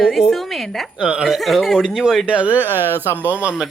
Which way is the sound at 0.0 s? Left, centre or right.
Centre.